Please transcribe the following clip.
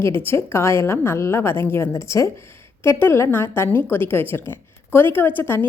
வதங்கிடுச்சு. காயெல்லாம் நல்லா வதங்கி வந்துடுச்சு. கெட்டிலில் நான் தண்ணி கொதிக்க வச்சுருக்கேன். கொதிக்க வச்ச தண்ணி.